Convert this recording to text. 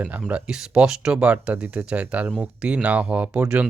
আমরা স্পষ্ট বার্তা দিতে চাই, তার মুক্তি না হওয়া পর্যন্ত।